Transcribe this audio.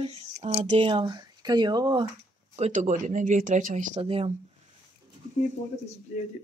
A, damn. Kad je ovo? Koje to godine? 2003. isto, damn. Nije plakat izblijedio.